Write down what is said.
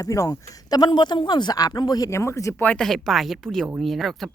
พี่น้อง แต่มันบ่ทำความสะอาด มันบ่เฮ็ดหยัง มันก็สิปล่อยแต่ให้ป้าเฮ็ดผู้เดียวนี่นะ ถ้า